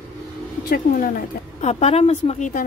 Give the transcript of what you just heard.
Check muna natin. Para mas makita.